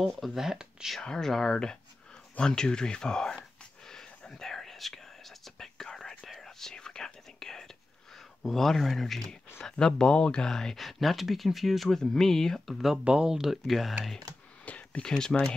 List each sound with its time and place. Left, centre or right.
0.3 s speech: centre
1.0 s speech: centre
3.9 s whispering: centre
8.4 s speech: centre
13.0 s speech: centre
14.6 s a sound: left